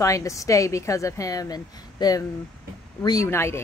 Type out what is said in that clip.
To stay because of him and them reuniting.